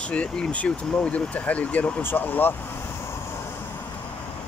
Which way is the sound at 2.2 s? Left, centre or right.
Left.